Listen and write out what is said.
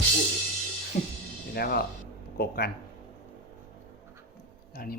เสร็จแล้วก็ประกบกัน อันนี้